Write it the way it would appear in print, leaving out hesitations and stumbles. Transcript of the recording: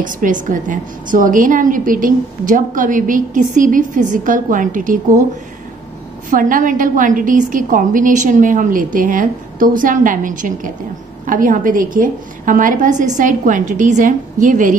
Express करते हैं। So again I am repeating, जब कभी भी किसी भी फिजिकल क्वांटिटी को फंडामेंटल क्वांटिटीज के कॉम्बिनेशन में हम लेते हैं तो उसे हम डायमेंशन कहते हैं। अब यहाँ पे देखिए हमारे पास इस साइड क्वांटिटीज हैं, ये वेरी